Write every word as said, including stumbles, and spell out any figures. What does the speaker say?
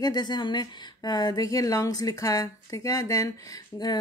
है, जैसे हमने देखिए लंग्स लिखा है, ठीक है, then.